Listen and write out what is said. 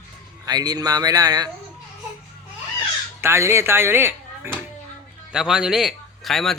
ไอรินมาไม่ได้นะ ตาอยู่นี่ ตาอยู่นี่ ตาพรอยู่นี่ ใครมา